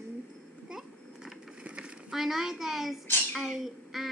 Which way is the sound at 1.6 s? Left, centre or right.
Right.